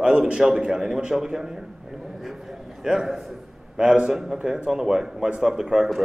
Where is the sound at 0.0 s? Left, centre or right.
Centre.